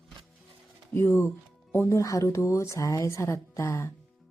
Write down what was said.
6. 오늘 하루도 잘 살았다.